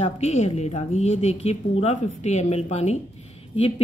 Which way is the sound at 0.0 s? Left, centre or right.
Left.